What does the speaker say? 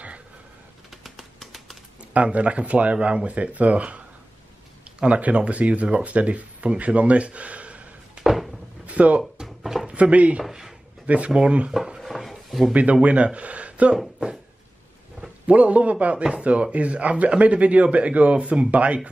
And then I can fly around with it. So, and I can obviously use the Rocksteady function on this. So for me, this one would be the winner. So what I love about this though is I made a video a bit ago of some bike